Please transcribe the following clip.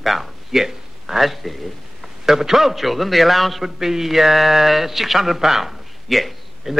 Yes. I see. So for 12 children, the allowance would be £600. Yes. In the